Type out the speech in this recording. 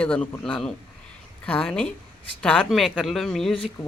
అనుకున్నాను. కానీ star మేకర్లో music.